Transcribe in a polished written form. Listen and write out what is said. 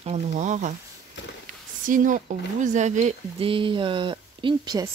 En noir. Sinon, vous avez une pièce.